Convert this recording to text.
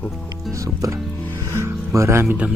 Супер. Беремо, йдемо.